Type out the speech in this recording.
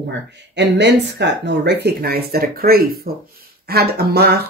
En mens gaat nou recognize dat een kreeft had een maagd.